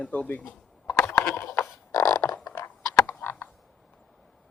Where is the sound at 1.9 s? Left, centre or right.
Left.